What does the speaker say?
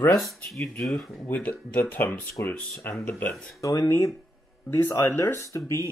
Rest you do with the thumbscrews and the bed. So we need these idlers to be